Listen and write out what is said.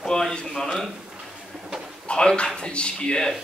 과 이승만은 거의 같은 시기에.